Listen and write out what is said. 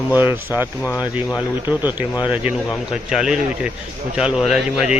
Number 7માં જે માલ ઉતરો તો તેમાં હરાજીનું કામકાજ ચાલી રહ્યું છે. તો ચાલો હરાજીમાં જઈ.